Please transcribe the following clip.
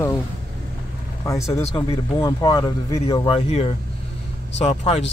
So, like I said, this is gonna be the boring part of the video right here. So I'll probably just